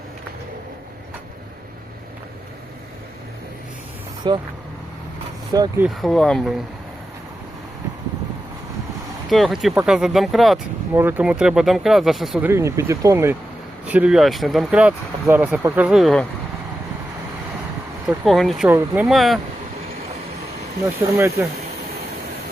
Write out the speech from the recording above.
Всякий хлам, блин. То я хотів показати домкрат. Може, кому треба домкрат за 600 гривень, 5-тонний черв'ячний домкрат. Зараз я покажу його. Такого нічого тут немає на черметі.